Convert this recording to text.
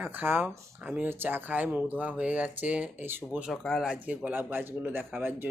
খাও, আমিও চা খাই, মুখ ধোয়া হয়ে গেছে। এই শুভ সকাল। আজকে গোলাপ গাছগুলো দেখাবার জন্য।